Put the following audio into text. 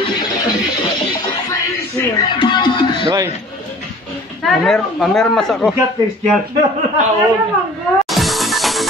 Daway. Mamermas ako. Ikat.